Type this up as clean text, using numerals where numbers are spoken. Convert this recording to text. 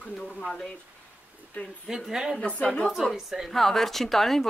Նորմալ էր, տենց Դե դեղերն օգտագործելիս էլ։ Հա, վերջին տարիներին։